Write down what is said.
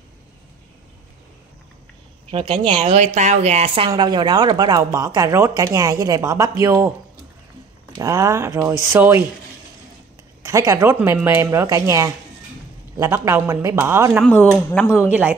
Rồi cả nhà ơi, tao gà xăng đâu vào đó rồi bắt đầu bỏ cà rốt cả nhà với lại bỏ bắp vô. Đó, rồi sôi. Thấy cà rốt mềm mềm rồi cả nhà là bắt đầu mình mới bỏ nấm hương với lại.